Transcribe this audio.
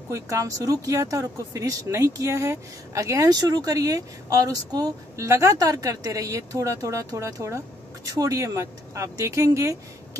कोई काम शुरू किया था और उसको फिनिश नहीं किया है, अगेन शुरू करिए और उसको लगातार करते रहिए, थोड़ा थोड़ा थोड़ा थोड़ा, छोड़िए मत। आप देखेंगे कि।